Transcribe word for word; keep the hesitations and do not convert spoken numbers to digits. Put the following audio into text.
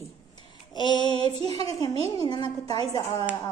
آه في حاجة كمان ان أنا كنت عايزه.